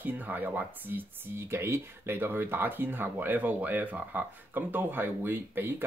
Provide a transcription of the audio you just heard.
天下，又或自己嚟到去打天下，whatever whatever 嚇，咁都係會比較。